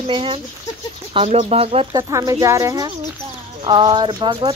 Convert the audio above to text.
में है। हम लोग भगवत कथा में जा रहे हैं और भगवत।